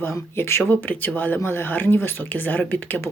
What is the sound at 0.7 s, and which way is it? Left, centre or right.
Speech, left.